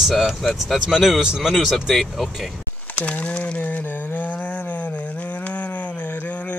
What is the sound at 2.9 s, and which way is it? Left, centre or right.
Speech, left.